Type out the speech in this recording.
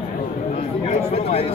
Io non sono mai.